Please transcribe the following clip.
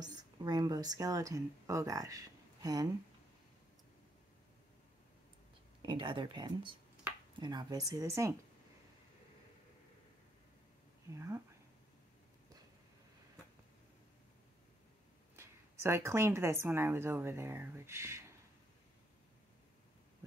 Rainbow skeleton. Oh gosh. Pen. And other pens. And obviously this ink. Yeah. So I cleaned this when I was over there, which